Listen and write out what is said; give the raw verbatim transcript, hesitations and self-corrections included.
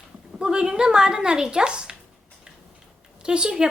Bu bölümde maden arayacağız. Keşif.